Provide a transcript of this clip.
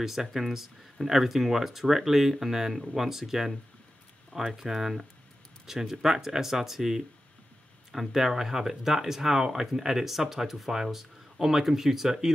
Seconds, and everything works correctly. And then once again, I can change it back to SRT, and there I have it. That is how I can edit subtitle files on my computer, either.